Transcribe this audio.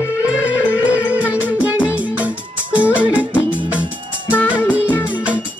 பஞ்சனை கூடத்தில் பாலிலா.